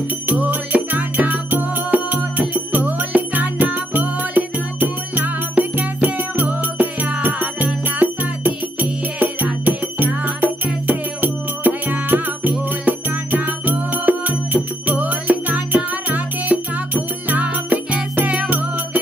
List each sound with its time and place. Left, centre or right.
0.3 s music: right